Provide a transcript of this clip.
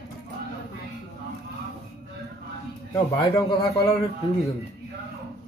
ବାଇଟଙ୍କ କଥା କହିଲା ବେଳେ ପିଉଛନ୍ତି।